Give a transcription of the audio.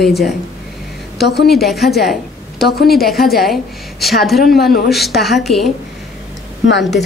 যায়। তখনই দেখা যায় সাধারণ মানুষ তাহাকে মানতে।